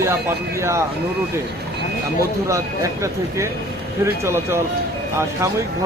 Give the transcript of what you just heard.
পাটুরিয়া নৌরুটে মধ্যরাত 1টা থেকে ফেরি চলাচল সাময়িকভাবে।